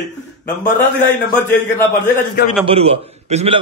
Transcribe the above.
Number ना दिखाई, number change करना पड़ जाएगा जिसका भी नंबर हुआ। बिस्मिल्लाह।